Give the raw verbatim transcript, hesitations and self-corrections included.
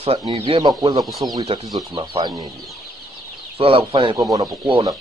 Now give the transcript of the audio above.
Sasa ni vyema kuweza kusolve hili tatizo, tunafanyeje? Swala la kufanya ni kwamba unapokuwa una.